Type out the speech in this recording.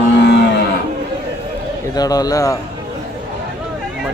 இதோட.